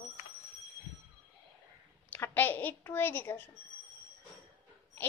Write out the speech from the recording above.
হাতটা একটু এদিকে আসো।